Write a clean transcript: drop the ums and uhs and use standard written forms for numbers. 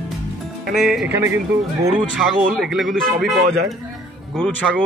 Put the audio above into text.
এখানে কিন্তু গরু ছাগল এগুলো কিন্তু সবই পাওয়া যায়, গরু ছাগল।